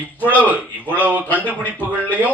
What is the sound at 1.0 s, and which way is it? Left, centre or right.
Speech, right.